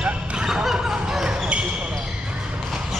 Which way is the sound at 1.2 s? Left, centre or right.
Right.